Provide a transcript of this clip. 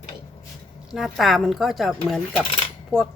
หน้าตามันก็จะเหมือนกับพวก